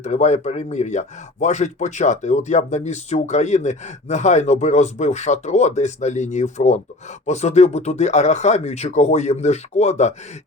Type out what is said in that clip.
Триває перемир'я. Важить почати. От я б на місці України негайно би розбив шатро десь на лінії фронту, посадив би туди Арахамію чи кого їм не шкода.